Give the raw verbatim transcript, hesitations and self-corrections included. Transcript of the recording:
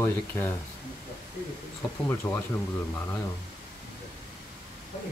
이렇게 소품을 좋아하시는 분들 많아요.